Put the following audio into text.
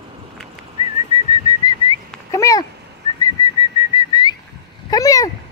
Come here. Come here.